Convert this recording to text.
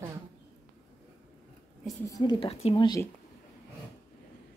Et Cécile est partie manger.